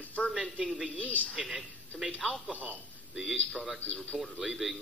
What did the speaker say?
Fermenting the yeast in it to make alcohol. The yeast product is reportedly being